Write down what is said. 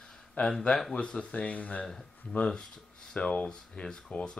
And that was the thing that most sells his course.